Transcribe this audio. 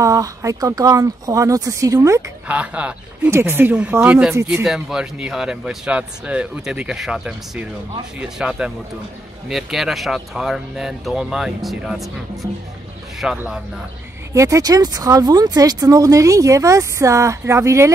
Հայկական խոհանոցը սիրում եք։ Հա, հա։ Ինչ եք սիրում խոհանոցից։ Գիտեմ, որ նիհար եմ, բայց շատ ուտելիքը շատ եմ սիրում, շատ եմ ուտում։ Միրգերը շատ թարմն են, տոլմա իմ սիրած, շատ լավն է։ Եթե չեմ սխալվում, ձեր ծնողներին եւս հրավիրել։